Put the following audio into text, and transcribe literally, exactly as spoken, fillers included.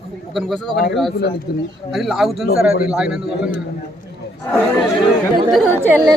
ఒకరికి వస్తుంది, ఒకరికి రాదు సార్. అది లాగుతుంది సార్. అది లాగినందువల్ల. ఇద్దరు చెల్లెలు.